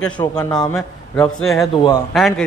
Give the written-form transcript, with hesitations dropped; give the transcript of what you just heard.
Show का नाम है रब से है दुआ। एंड।